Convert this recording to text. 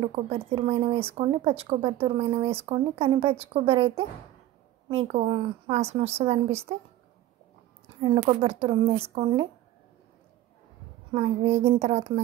కొబ్బరి తురుమైనా వేసుకోండి, పచ్చి కొబ్బరి తురుమైనా వేసుకోండి. కానీ పచ్చి కొబ్బరి అయితే మీకు వాసన వస్తుంది అనిపిస్తే ఎండు కొబ్బరి తురుము వేసుకోండి. మనకి వేగిన తర్వాత.